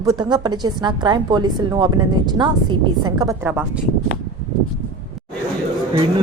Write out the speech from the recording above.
అద్భుతంగా పనిచేసిన క్రైమ్ పోలీసులను అభినందించిన సిపి శంఖబ్రత బాగ్చి.